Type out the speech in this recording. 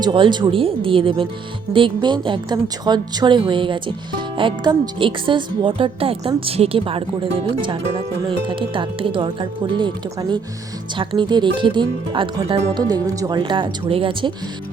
জল ঝরিয়ে দিয়ে দেবেন। দেখবেন একদম ঝরঝরে হয়ে গেছে। একদম এক্সেস ওয়াটারটা একদম ছেঁকে বার করে দেবেন, যেন না কোনো এ থাকে। তার থেকে দরকার পড়লে একটুখানি ছাঁকনিতে রেখে দিন আধ ঘন্টার মতো, দেখবেন জলটা ঝরে গেছে।